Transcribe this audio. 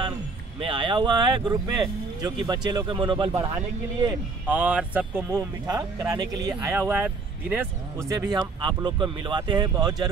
में आया हुआ है ग्रुप में, जो कि बच्चे लोग के मनोबल बढ़ाने के लिए और सबको मुंह मीठा कराने के लिए आया हुआ है दिनेश। उसे भी हम आप लोग को मिलवाते हैं बहुत जरूर।